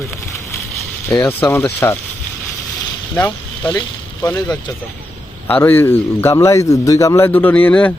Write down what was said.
এই হচ্ছে আমাদের সার। নাও তাহলে কনে যাচ্ছে তো। আর ওই গামলায়, দুই গামলায় দুটো নিয়ে নে।